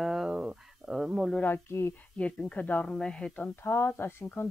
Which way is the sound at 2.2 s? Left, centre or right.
Left.